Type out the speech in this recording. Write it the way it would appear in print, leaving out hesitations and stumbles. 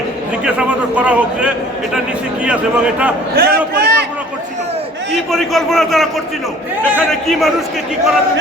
জিজ্ঞাসাবাদ করা হোক যে এটা নিচে কি আছে এবং এটা কেন পরিকল্পনা করছিল, কি পরিকল্পনা তারা করছিল, এখানে কি মানুষকে কি করার জন্য।